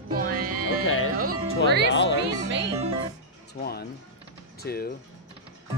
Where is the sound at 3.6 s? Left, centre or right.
Left.